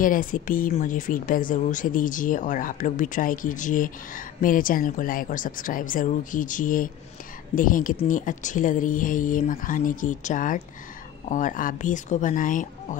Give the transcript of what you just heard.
ये रेसिपी मुझे फ़ीडबैक ज़रूर से दीजिए और आप लोग भी ट्राई कीजिए। मेरे चैनल को लाइक और सब्सक्राइब ज़रूर कीजिए। देखें कितनी अच्छी लग रही है ये मखाने की चाट, और आप भी इसको बनाएं। और।